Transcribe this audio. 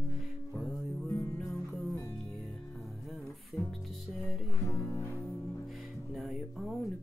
While you were not gone, yeah, I have things to say to you. Now you own.